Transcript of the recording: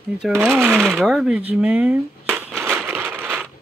You throw that one in the garbage, man.